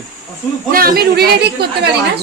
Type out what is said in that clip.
না, আমি রুটিটা ঠিক করতে পারি না।